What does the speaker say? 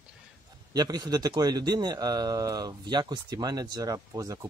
Я приїхав до такої людини в якості менеджера по закупівлі.